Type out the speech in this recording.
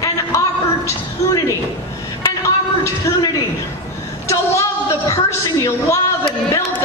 An opportunity to love the person you love and build